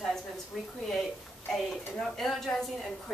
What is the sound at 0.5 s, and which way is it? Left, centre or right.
Speech, centre.